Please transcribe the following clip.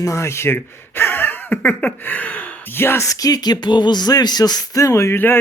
Нахер. Я скільки провозився з тим, уявляєте?